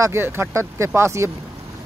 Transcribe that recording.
खट्टर के पास ये।